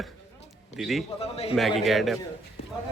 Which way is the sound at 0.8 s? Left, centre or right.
Centre.